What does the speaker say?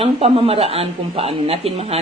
Ang pamamaraan kung paano natin mahanap.